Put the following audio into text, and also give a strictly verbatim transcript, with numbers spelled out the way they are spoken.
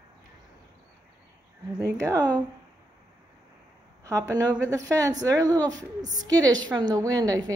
There they go. Hopping over the fence. They're a little skittish from the wind, I think.